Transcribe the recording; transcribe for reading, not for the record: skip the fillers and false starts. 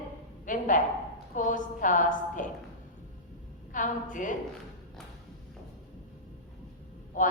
왼발 coaster step 카운트.